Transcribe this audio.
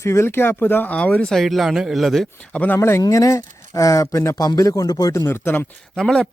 Fuel cap ഇതാ ആ ഒരു സൈഡിലാണ് ഉള്ളത്. അപ്പോൾ നമ്മളെങ്ങനെ പിന്നെ പമ്പിൽ കൊണ്ടുപോയിട്ട് നിർത്തണം. നമ്മൾ.